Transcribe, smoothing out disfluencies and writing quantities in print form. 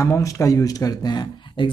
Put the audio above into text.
Amongst का use करते हैं।